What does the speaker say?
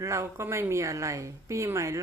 เราก็ไม่มีอะไร ปีใหม่